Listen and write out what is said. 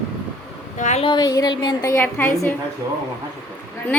તો હાલો, હવે હિરલબેન તૈયાર થાય છે. થશે હો, હું હાચું કહું.